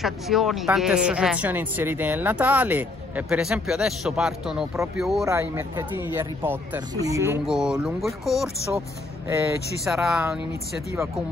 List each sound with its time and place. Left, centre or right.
0.0 s speech: centre
9.8 s speech: centre